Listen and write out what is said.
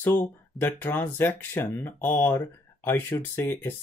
So the transaction, or I should say a